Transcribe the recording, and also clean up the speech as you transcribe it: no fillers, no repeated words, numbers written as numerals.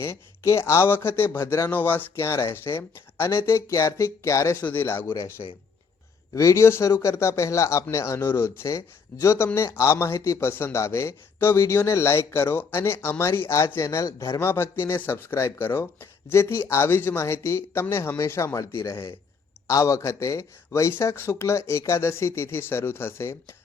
કે આ વખતે ભદ્રાનો વાસ ક્યાં રહેશે અને તે ક્યારથી ક્યારે સુધી લાગુ રહેશે. વિડીયો શરૂ કરતા પહેલાં આપને અનુરોધ છે, જો તમને આ માહિતી પસંદ આવે તો વિડીયોને લાઇક કરો અને અમારી આ ચેનલ ધર્મા ભક્તિને સબસ્ક્રાઇબ કરો, જેથી આવી જ માહિતી તમને હંમેશા મળતી રહે. આ વખતે વૈશાખ શુક્લ એકાદશી તિથિ શરૂ થશે.